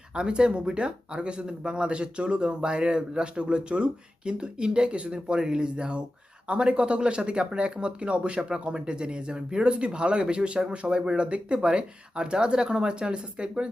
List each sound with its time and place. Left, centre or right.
0.1 s speech: right